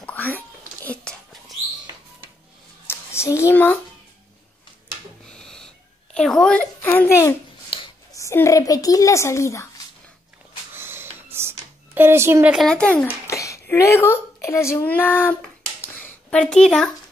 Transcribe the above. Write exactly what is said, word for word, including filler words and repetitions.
Coger esta. Seguimos. El juego es de repetir la salida, pero siempre que la tenga. Luego, en la segunda partida.